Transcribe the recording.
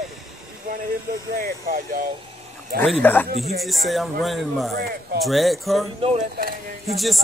He running his little drag car, y'all. Wait a minute. Did he just say I'm running my drag car? You know that thing ain't He just